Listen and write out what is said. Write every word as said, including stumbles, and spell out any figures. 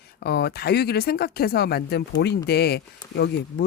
어, 다육이를 생각해서 만든 볼인데 여기 물.